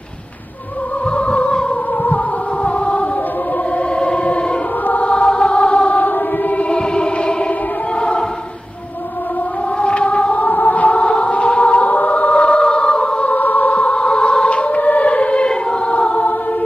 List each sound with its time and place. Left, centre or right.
1.1 s music: left
3.9 s choir: left
5.0 s music: left
6.7 s music: left
9.8 s music: left
10.3 s music: left
13.2 s music: left